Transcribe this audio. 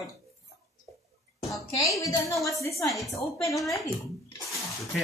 Okay, we don't know what's this one. It's open already.